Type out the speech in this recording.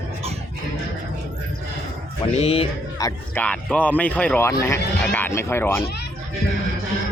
วันนี้อากาศก็ไม่ค่อยร้อนนะฮะ อากาศไม่ค่อยร้อน